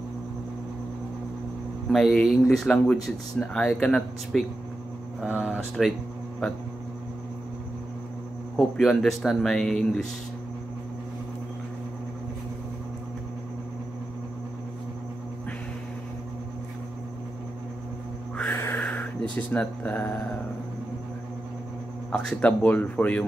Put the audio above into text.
My English language, I cannot speak straight, but hope you understand my English. This is not acceptable for you.